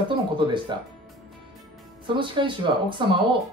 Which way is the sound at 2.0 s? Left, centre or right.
Centre.